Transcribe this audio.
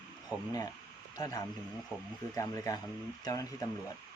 ผมเนี่ยถ้าถามถึงผมคือการบริการของเจ้าหน้าที่ตำรวจ